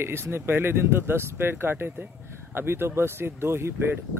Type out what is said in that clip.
इसने पहले दिन तो 10 पेड़ काटे थे, अभी तो बस ये 2 ही पेड़।